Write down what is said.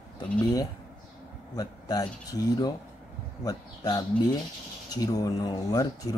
તો 2 વત્તા 0 વત્તા 2, 0નો વર્ગ, 0.